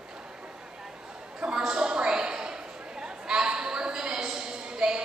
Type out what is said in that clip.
Commercial break. After we're finished, Mr. Daly.